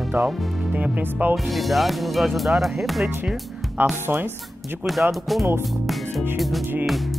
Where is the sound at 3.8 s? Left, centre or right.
Right.